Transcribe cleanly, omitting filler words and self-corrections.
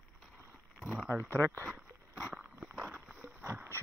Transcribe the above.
На Альтрек.